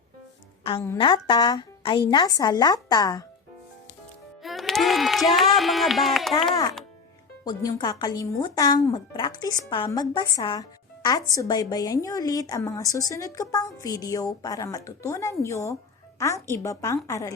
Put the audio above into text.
Ang nata ay nasa lata. Good job, mga bata! Huwag niyong kakalimutang mag-practice pa magbasa at subaybayan niyo ulit ang mga susunod ko pang video para matutunan niyo ang iba pang aralin.